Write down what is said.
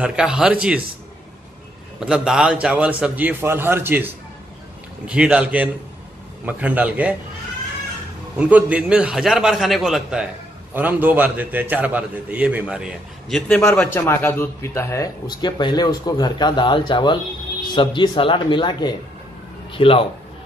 घर का हर चीज़, मतलब दाल, चावल, सब्जी, फल, हर चीज़ घी डाल के, मक्खन डाल के उनको दिन में 1000 बार खाने को लगता है और हम 2 बार देते हैं, 4 बार देते हैं। ये बीमारी है। जितने बार बच्चा माँ का दूध पीता है उसके पहले उसको घर का दाल, चावल, सब्जी, सलाद मिला के खिलाओ।